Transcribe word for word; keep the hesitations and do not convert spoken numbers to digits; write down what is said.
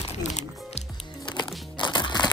Ayan.